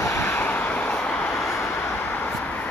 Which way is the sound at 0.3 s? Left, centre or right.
Left.